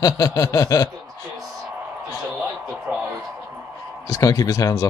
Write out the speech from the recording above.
And a second kiss to delight the crowd. Just can't keep his hands off.